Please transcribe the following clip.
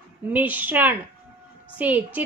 मिश्रण से।